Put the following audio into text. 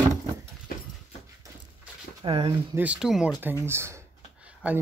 And there's two more things I